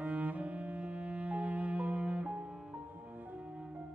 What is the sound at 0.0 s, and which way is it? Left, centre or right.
Cello, right.